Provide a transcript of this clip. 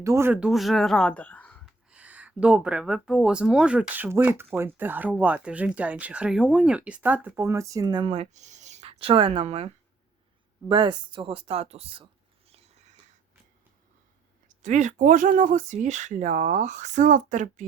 Дуже-дуже рада. Добре, ВПО зможуть швидко інтегрувати в життя інших регіонів і стати повноцінними членами без цього статусу. Кожного свій шлях, сила в терпінні.